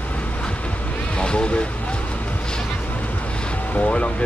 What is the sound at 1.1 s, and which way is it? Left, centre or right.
Speech, left.